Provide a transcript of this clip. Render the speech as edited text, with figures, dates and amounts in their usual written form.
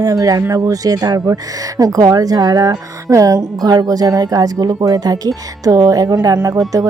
আমি রান্না বসিয়ে তারপর ঘর ঝাড়া, ঘর গোছানোর কাজগুলো করে থাকি। তো এখন রান্না করতে।